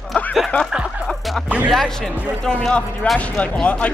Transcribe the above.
Your reaction, you were throwing me off with your reaction. You're like, oh, I